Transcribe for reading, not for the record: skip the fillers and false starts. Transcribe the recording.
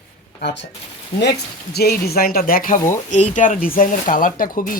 আচ্ছা, নেক্সট যেই ডিজাইনটা দেখাবো, এইটার ডিজাইনের কালারটা খুবই